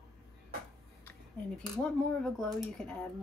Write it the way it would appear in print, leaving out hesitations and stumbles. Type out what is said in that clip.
And if you want more of a glow, you can add